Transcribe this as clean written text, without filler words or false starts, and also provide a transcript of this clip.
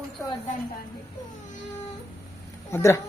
కూర్చోవద్దంటుంది. వద్దురా.